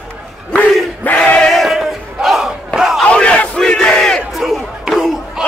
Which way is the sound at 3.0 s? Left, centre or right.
Left.